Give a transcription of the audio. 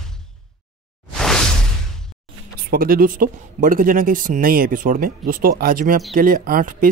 स्वागत है दोस्तों बड़ खजाना के इस नए एपिसोड में। दोस्तों आज मैं आपके लिए 8 पीस।